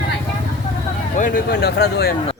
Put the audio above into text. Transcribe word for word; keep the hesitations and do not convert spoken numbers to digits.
કોઈ ને કોઈ નખરા જ હોય એમના.